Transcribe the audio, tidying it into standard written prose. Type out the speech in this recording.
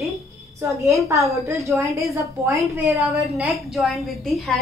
So again, pivotal joint is the point where our neck joint with the head.